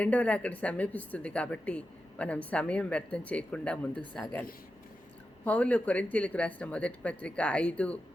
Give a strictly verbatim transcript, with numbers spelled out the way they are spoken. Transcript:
రెండవ రాకడ సమీపిస్తుంది కాబట్టి మనం సమయం వ్యర్థం చేయకుండా ముందుకు సాగాలి. పౌలు కొరింథీయులకు రాసిన మొదటి పత్రిక ఐదు.